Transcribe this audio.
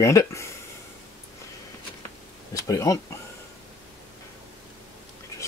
Around it. Let's put it on. Just